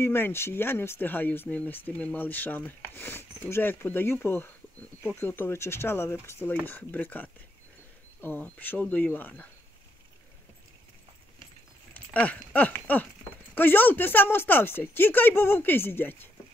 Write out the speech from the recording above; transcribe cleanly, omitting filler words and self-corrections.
Менші, я не встигаю з ними, з тими малишами. То вже як подаю, поки ото вичищала, випустила їх брикати. О, пішов до Івана. А. Козьол, ти сам остався. Тікай, бо вовки з'їдять.